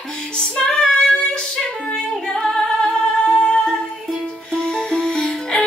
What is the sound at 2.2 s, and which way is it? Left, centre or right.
Music, centre.